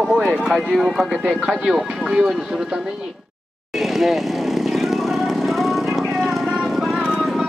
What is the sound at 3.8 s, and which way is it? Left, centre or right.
Vehicle, centre.